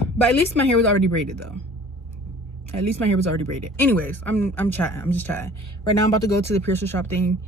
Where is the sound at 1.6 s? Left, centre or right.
Centre.